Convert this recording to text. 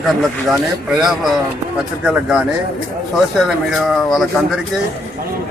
కానీ, ప్రజా పత్రికలకు కానీ, సోషల్ మీడియా వాళ్ళకందరికీ.